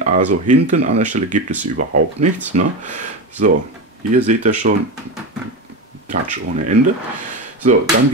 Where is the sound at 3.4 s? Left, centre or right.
Right.